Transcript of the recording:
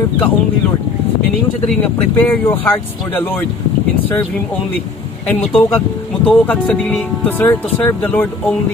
Ka only, Lord. And ingon siya diri nga prepare your hearts for the Lord and serve Him only. And mutuo kag sa dili to serve the Lord only.